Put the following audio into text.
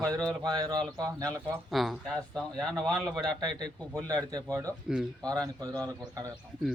10 రోజులు 15 రోజులకో నెలకో చేస్తాం. ఏమన్నా వానలు పడి అట్ట ఇట్ట ఎక్కువ పొల్లు ఆడితే పాడు వారానికి 10 రోజులకు కూడా కడగతాం.